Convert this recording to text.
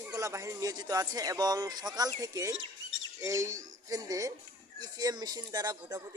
শৃঙ্খলা বাহিনী নিয়োজিত আছে এবং সকাল থেকে এই কেন্দ্রে ইভিএম মেশিন দ্বারা ভোটাভুটি।